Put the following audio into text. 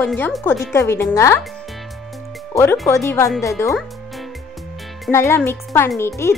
கொஞ்சம் கொதிக்க விடுங்க. ஒரு கொதி வந்ததும் நல்லா மிக்ஸ் பண்ணிட்டு.